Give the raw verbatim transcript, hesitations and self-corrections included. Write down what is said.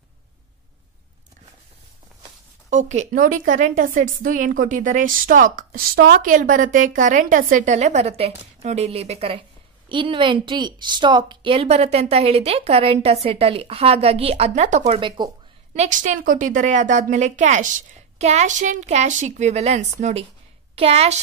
Okay ನೋಡಿ, current ಅಸೆಟ್ಸ್ದು ಏನ್ ಕೊಟ್ಟಿದ್ದಾರೆ? ಸ್ಟಾಕ್. ಸ್ಟಾಕ್ ಎಲ್ಲಿ ಬರುತ್ತೆ? ಕರೆಂಟ್ ಅಸೆಟ್ ಅಲ್ಲೇ ಬರುತ್ತೆ. ನೋಡಿ, ಇಲ್ಲಿ ಬೇಕಾರೆ ಇನ್ವೆಂಟ್ರಿ, ಸ್ಟಾಕ್ ಎಲ್ಲಿ ಬರುತ್ತೆ ಅಂತ ಹೇಳಿದೆ? ಕರೆಂಟ್ ಅಸೆಟ್ ಅಲ್ಲಿ. ಹಾಗಾಗಿ ಅದನ್ನ ತಗೊಳ್ಬೇಕು. ನೆಕ್ಸ್ಟ್ ಏನ್ ಕೊಟ್ಟಿದ್ದಾರೆ? ಅದಾದ್ಮೇಲೆ cash. Cash and cash equivalents. ನೋಡಿ, ಕ್ಯಾಶ್.